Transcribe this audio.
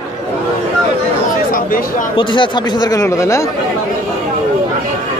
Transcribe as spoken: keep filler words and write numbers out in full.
পঁচিশ হাজার ছাব্বিশ হাজার করে হলো, তাই না?